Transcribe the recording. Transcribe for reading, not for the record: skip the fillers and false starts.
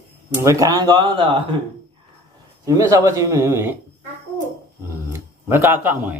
Wedangan kono to. Simi sapa simi? Aku. Mereka kakak mau.